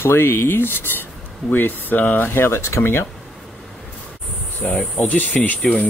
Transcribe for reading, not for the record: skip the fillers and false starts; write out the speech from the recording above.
Pleased with how that's coming up. So I'll just finish doing